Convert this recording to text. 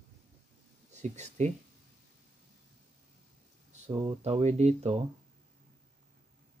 60. So tawid dito.